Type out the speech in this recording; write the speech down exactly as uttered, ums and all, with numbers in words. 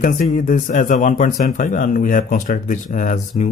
You can see this as a one point seven five, and we have constructed this as new.